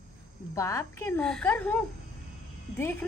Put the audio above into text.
बाप के नौकर हूँ, देख।